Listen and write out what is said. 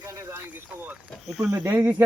ఇప్పుడు మీరు దేనికి తీసుకెళ్తారు?